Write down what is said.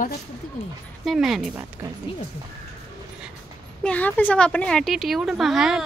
नहीं, मैं नहीं बात करती। यहाँ पे सब अपने एटीट्यूड में है।